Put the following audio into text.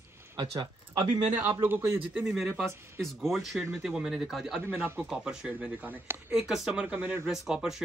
अच्छा, अभी मैंने आप लोगों को ये जितने भी मेरे पास इस गोल्ड शेड में थे वो मैंने दिखा दिया। अभी मैंने आपको कॉपर शेड में दिखाना है। एक कस्टमर का मैंने dress copper shade.